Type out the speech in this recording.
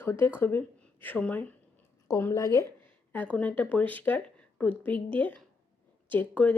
হতে খুবই সময় কম লাগে। এখন একটা পরিষ্কার টুথপিক দিয়ে চেক করে।